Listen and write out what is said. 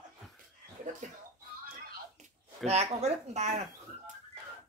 Nè con cái đít người ta nè.